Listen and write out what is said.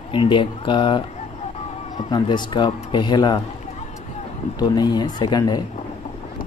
India का, अपना देश का पहला तो नहीं है, सेकंड है।